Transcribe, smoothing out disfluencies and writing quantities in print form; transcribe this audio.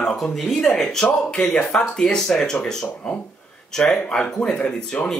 Condividere ciò che li ha fatti essere ciò che sono, cioè alcune tradizioni.